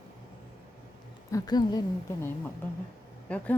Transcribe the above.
เครื่องเล่นมันไปไหนหมดบ้างคะแล้วเครื่อง